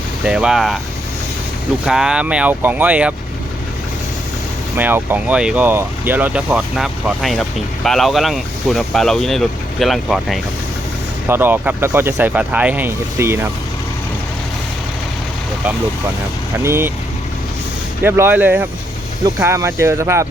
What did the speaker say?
แต่ว่า ลูกค้าไม่เอากล่องอ้อยครับ ไม่เอากล่องอ้อยก็เดี๋ยวเราจะถอดนะครับถอดให้ครับนี่ปลาเรากำลังคุณครับปลาเราอยู่ในรถกำลังถอดให้ครับ ถอดออกครับแล้วก็จะใส่ฝาท้ายให้ FC นะครับ เดี๋ยวปั๊มลมก่อนครับคันนี้ เรียบร้อยเลยครับ ลูกค้ามาเจอสภาพ